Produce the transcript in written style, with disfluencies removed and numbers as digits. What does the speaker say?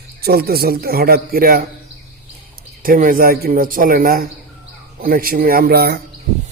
চলতে চলতে হঠাৎ করে থেমে যায় কিংবা চলে না। অনেক সময় আমরা।